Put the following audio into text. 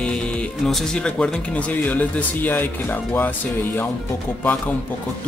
No sé si recuerden que en ese video les decía de que el agua se veía un poco opaca, un poco